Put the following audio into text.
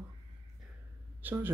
So